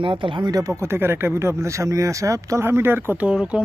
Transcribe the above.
তালহা মিডিয়ার পক্ষ থেকে আর একটা ভিডিও আপনাদের সামনে নিয়ে আসা। তালহা মিডিয়ার কত রকম।